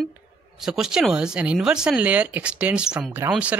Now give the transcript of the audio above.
So question was, an inversion layer extends from ground surface.